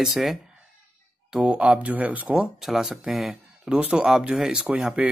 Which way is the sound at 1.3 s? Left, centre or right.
Right.